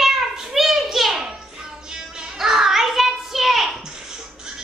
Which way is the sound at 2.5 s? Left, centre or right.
Centre.